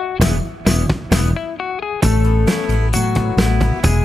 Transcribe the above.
(no speech)